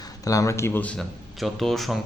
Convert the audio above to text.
তাহলে আমরা কি বলছিলাম, যত সংখ্যা।